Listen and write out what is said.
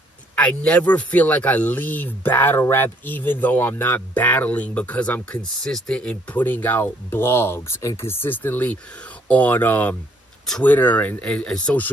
I never feel like I leave battle rap even though I'm not battling, because I'm consistent in putting out blogs and consistently on Twitter and social.